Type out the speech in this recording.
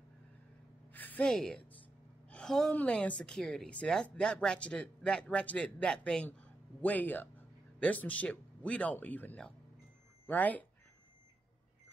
Feds, Homeland Security. See, that ratcheted that thing way up. There's some shit we don't even know, right?